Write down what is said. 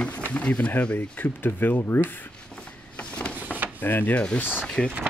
We even have a Coupe de Ville roof. And yeah, this kit